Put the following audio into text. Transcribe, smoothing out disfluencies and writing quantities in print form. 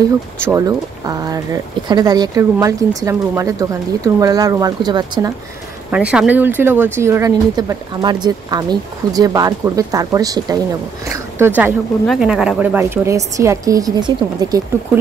যাই হোক চলো, আর এখানে দাঁড়িয়ে একটা রুমাল কিনছিলাম রুমালের দোকান দিয়ে, তো রুমালওয়ালা রুমাল খুঁজে পাচ্ছে না, মানে সামনে ঝুলছিল, বলছি ইউরোটা নিয়ে নিতে, বাট আমার যে আমি খুঁজে বার করবে তারপরে সেটাই নেবো। তো যাই হোক বন্ধুরা, কেনাকাটা করে বাড়ি চলে এসেছি। আর কি কিনেছি তোমাদেরকে একটু খুলে।